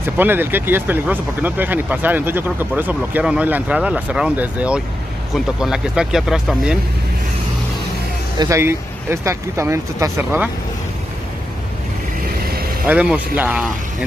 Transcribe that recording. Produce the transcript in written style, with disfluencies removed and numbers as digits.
Se pone del queque y es peligroso porque no te deja ni pasar. Entonces yo creo que por eso bloquearon hoy la entrada, la cerraron desde hoy, junto con la que está aquí atrás también. Es ahí, esta aquí también está cerrada. Ahí vemos la